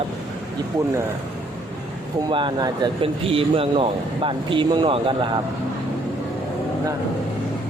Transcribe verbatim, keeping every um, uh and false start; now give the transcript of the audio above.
ญี่ปุ่นน่ะ ผมว่าน่าจะเป็นพี่เมืองน้องบ้านพี่เมืองน้องกันล่ะครับ นะ